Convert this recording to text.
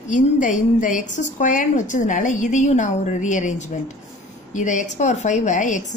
இந்த எக்ஸ் ஸ்கொயர்னு வச்சதுனால இதையும் நான் ஒரு ரீஅரேஞ்ச்மெண்ட், இதை எக்ஸ் பவர் ஃபைவை எக்ஸ்.